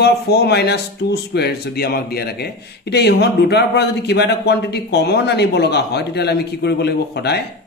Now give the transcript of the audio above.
4 minus 2 square যদি আমাক দিয়া থাকে, এতিয়া ইহঁত দুটাৰ পৰা যদি কিবা এটা কোৱান্টিটি কমন আনিব লগা হয়, তেতিয়াহ'লে আমি কি কৰিব লাগিব? সদায়।